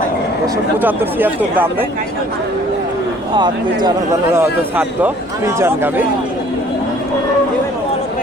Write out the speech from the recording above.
দর্শক 75-76 দাম দেয়, আর 2-4 হাজার হলে হয়তো ছাড়তো। ফ্রিজিয়ান গাভি।